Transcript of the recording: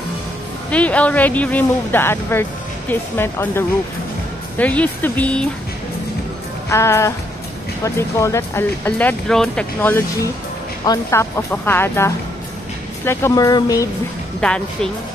They already removed the advertisement on the roof. There used to be what they call that, a LED drone technology on top of Okada. It's like a mermaid dancing.